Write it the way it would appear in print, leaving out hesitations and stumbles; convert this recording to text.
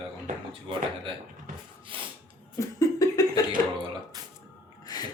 এখন লুচি পরোটা খেতে। কি করবো বলো?